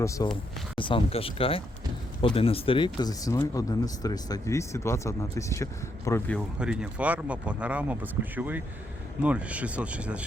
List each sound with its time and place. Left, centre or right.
0.0 s speech: centre
6.6 s speech: centre